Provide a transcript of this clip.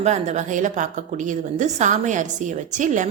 நம்ம அந்த வகையில் பார்க்கக்கூடியது வந்து சாமை அரிசியை வச்சு.